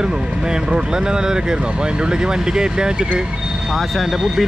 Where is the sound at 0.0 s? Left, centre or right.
Right.